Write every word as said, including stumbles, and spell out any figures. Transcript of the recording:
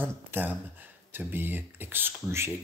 Want them to be excruciating.